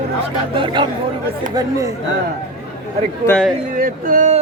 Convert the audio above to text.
দরকার গরু বেচতে পারনি। আরে। তাই। তো।